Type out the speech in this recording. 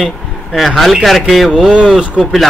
हल करके वो उसको पिला।